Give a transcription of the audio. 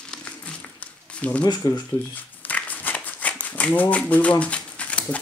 Мормышка или что здесь? Но было.